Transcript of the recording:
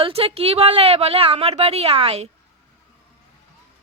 বলছে কি বলে, বলে আমার বাড়ি আয়।